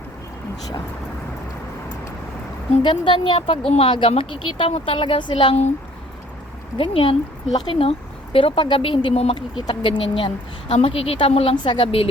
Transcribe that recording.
Yan siya. Ang ganda niya pag umaga. Makikita mo talaga silang ganyan. Laki, no? Pero pag gabi, hindi mo makikita ganyan yan. Ang makikita mo lang sa gabi,